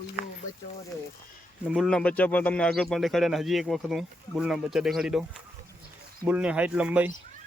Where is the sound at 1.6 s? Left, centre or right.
Centre.